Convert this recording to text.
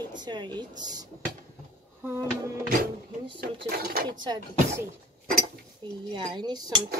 Filter it. I need something to filter the tea. Yeah, I need something.